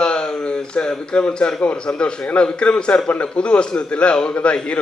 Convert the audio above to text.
விக்ரமன் சாருக்கும் ஒரு சந்தோஷம். ஏன்னா விக்ரமன் சார் பண்ண புது வசந்தத்தில் அவங்க தான் ஹீரோ.